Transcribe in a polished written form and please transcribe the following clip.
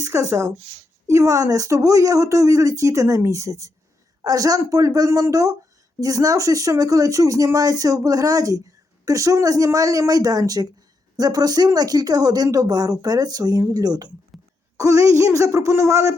Сказав: "Іване, з тобою я готовий летіти на місяць". А Жан-Поль Бельмондо, дізнавшись, що Миколайчук знімається у Белграді, пішов на знімальний майданчик, запросив на кілька годин до бару перед своїм відльотом. Коли їм запропонували